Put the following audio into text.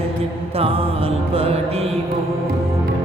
தாழ் பணிவோம்.